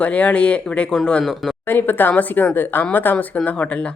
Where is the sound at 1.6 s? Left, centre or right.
Left.